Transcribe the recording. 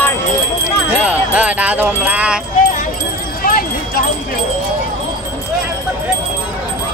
ទៅដើរធម្មតា។